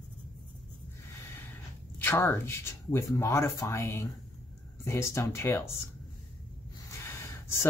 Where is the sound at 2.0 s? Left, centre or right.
Centre.